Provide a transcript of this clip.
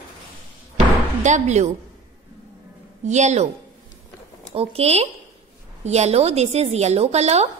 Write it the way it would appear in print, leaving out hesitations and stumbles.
W, yellow. Okay, yellow, this is yellow color.